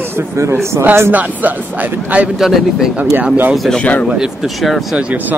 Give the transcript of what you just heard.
Mr. Fiddle sus. I'm not sus. I haven't done anything. Yeah, I'm Mr. That was the sheriff. Fiddle, by the way. If the sheriff says you're sus,